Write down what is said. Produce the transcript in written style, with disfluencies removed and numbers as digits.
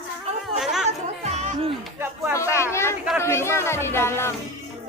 Nggak puasa. Nanti kalau di rumah nggak di dalam.